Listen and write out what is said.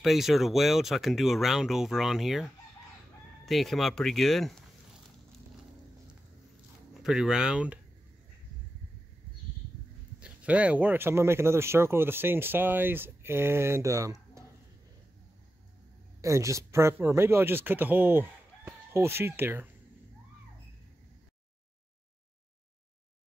Spacer to weld so I can do a round over on here. I think it came out pretty good. Pretty round. So yeah, it works. I'm gonna make another circle of the same size and just prep, or maybe I'll just cut the whole sheet there.